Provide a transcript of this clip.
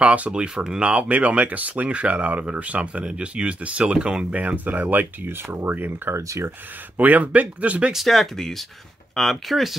Possibly for novel. Maybe I'll make a slingshot out of it or something and just use the silicone bands that I like to use for wargame cards here. But we have there's a big stack of these. I'm curious to